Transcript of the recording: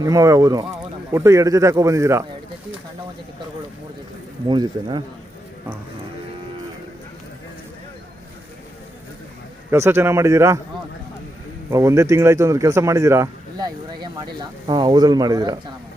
ನಿಮ್ಮವೇ ಅವನು? ಒಟ್ಟು ಎರಡು ಜೊತೆ ಹಾಕೋ ಬಂದಿದ್ದೀರಾ? ಎರಡು ಜೊತೆ, ಸಣ್ಣ ಒಂದು ಜೊತೆ ಕರುಗಳು, ಮೂರು ಜೊತೆ. ಮೂರು ಜೊತೆನಾ? ಹಾಂ. ಕೆಲಸ ಚೆನ್ನಾಗಿ ಮಾಡಿದ್ದೀರಾ? ಅಲ್ಲ, ಒಂದೇ ತಿಂಗಳಾಯ್ತು ಅಂದ್ರೆ ಕೆಲಸ ಮಾಡಿದ್ದೀರಾ? ಇಲ್ಲ, ಇವರಾಗೆ ಮಾಡಿಲ್ಲ. ಹಾಂ, ಹೌದಲ್ಲಿ ಮಾಡಿದ್ದೀರಾ. ಚೆನ್ನಾಗಿ.